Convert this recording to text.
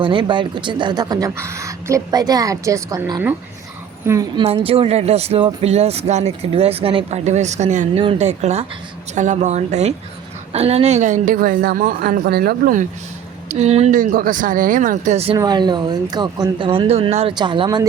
బయటకు వచ్చిన తర్వాత కొంచెం క్లిప్ అయితే యాడ్ చేసుకున్నాను. మంచిగా ఉంటాయి డ్రెస్సులు, పిల్లల్స్ కానీ, కిడ్ వేర్స్ కానీ, పార్టీ వేర్స్ కానీ అన్నీ ఉంటాయి ఇక్కడ, చాలా బాగుంటాయి. అలానే ఇక ఇంటికి వెళ్దాము అనుకునే లోపల ముందు ఇంకొకసారి అని మనకు తెలిసిన వాళ్ళు ఇంకా కొంతమంది ఉన్నారు, చాలామంది.